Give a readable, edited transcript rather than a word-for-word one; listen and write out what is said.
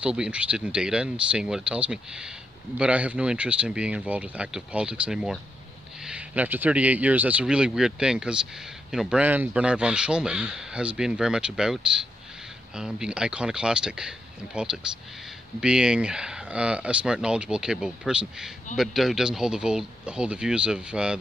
Still be interested in data and seeing what it tells me, but I have no interest in being involved with active politics anymore. And after 38 years, that's a really weird thing, because, you know, Bernard von Schulman has been very much about being iconoclastic in politics, being a smart, knowledgeable, capable person, but doesn't hold the views of